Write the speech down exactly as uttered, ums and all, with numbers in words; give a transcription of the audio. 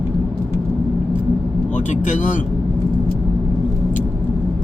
어저께는.